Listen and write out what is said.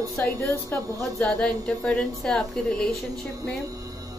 Outsiders का बहुत ज्यादा इंटरफेरेंस है आपके रिलेशनशिप में।